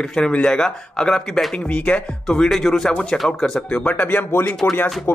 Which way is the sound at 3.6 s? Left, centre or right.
Centre.